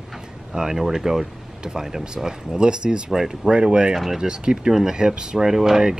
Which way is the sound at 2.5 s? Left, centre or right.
Right.